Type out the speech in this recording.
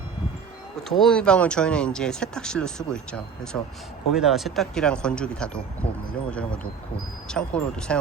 도우미방을 저희는 이제 세탁실로 쓰고 있죠. 그래서 거기다가 세탁기랑 건조기 다 놓고 뭐 이런 거 저런 거 놓고 창고로도 사용.